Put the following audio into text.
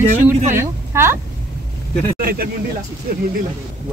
Shoot for you. हाँ. मुंडीला मुंडीला.